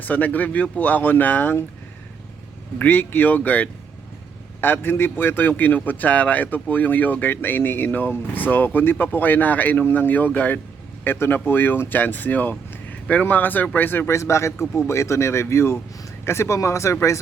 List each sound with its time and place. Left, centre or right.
0.0 s a man's voice: left
2.7 s a man's voice: left
14.1 s speech: left